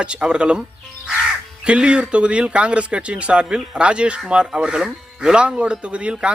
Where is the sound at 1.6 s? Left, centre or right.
Right.